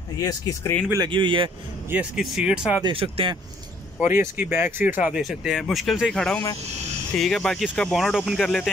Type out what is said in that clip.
ये इसकी स्क्रीन भी लगी हुई है, ये इसकी सीट्स आप देख सकते हैं और ये इसकी बैक सीट्स आप देख सकते हैं। मुश्किल से ही खड़ा हूँ मैं, ठीक है। बाकी इसका बोनट ओपन कर लेते हैं।